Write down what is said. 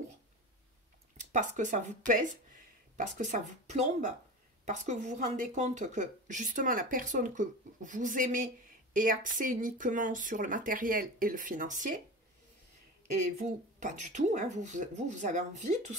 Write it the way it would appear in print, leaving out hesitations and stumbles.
Parce que ça vous pèse, parce que ça vous plombe, parce que vous vous rendez compte que justement la personne que vous aimez est axée uniquement sur le matériel et le financier. Et vous, pas du tout, hein, vous avez envie tout